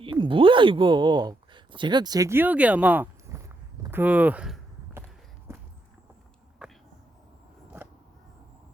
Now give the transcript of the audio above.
뭐야 이거? 제가 제 기억에 아마 그.